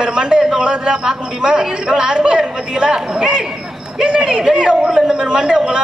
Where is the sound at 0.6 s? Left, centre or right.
Right.